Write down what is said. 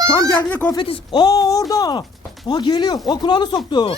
Tam geldiğinde konfeti. Oo, orada. Aa, geliyor. O kulağını soktu.